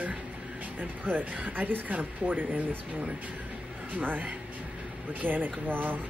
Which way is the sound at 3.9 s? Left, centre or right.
Right.